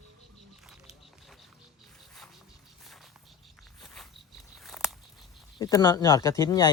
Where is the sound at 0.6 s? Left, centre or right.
Centre.